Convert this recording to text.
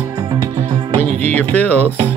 When you do your fills,